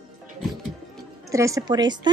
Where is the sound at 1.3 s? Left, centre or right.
Centre.